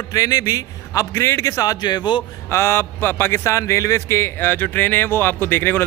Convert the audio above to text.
ट्रेनें भी अपग्रेड के साथ जो है वो पाकिस्तान रेलवेज़ के जो ट्रेनें हैं वो आपको देखने को।